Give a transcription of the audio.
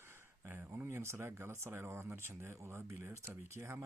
Onun yanı sıra Galatasaraylı olanlar için de olabilir tabii ki. Hemen.